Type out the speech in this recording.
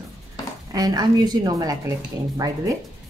And I'm using normal acrylic paint, by the way.